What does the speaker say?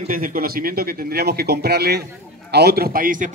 Del conocimiento que tendríamos que comprarle a otros países.